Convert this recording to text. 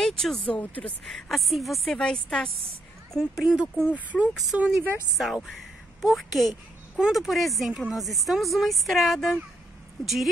Os outros. Assim você vai estar cumprindo com o fluxo universal. Porque quando, por exemplo, nós estamos numa estrada,